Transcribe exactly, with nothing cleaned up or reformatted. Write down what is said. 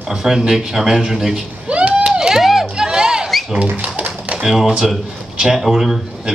Our friend Nick, our manager Nick. So if anyone wants to chat or whatever, that'd